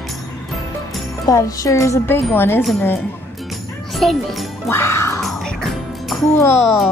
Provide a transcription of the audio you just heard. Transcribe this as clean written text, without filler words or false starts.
That sure is a big one, isn't it? Wow. Cool.